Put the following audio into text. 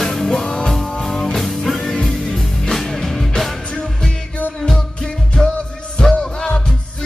And walk free. Got to be good looking 'cause it's so hard to see.